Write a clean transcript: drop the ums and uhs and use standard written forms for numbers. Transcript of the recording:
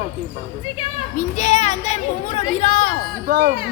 민재야, 안 되면 몸으로 밀어. 리바운드.